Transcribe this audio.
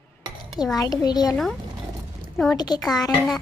ఇవాళ వీడియోలో నోటికి కారంగా